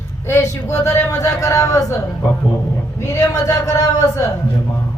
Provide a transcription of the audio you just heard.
એ શિકોતરે મજા કરાવે છે. બાપુ. વીરે મજા કરાવે છે. જમા.